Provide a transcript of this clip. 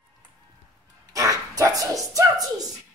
Ah, Tootsies, Tootsies.